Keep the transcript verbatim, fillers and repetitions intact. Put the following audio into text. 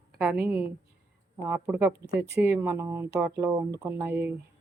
కానీ అప్పటికప్పుడు తెచ్చి మనం తోటలో వండుకున్నవి.